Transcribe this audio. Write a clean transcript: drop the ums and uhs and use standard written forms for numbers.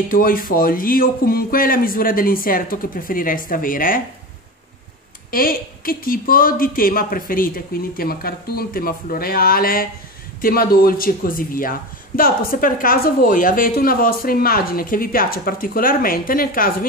Ai fogli o comunque la misura dell'inserto che preferireste avere e che tipo di tema preferite, quindi tema cartoon, tema floreale, tema dolce e così via. Dopo, se per caso voi avete una vostra immagine che vi piace particolarmente, nel caso vi